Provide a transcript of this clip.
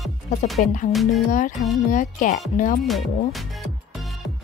ก็จะเป็นทั้งเนื้อแกะเนื้อหมู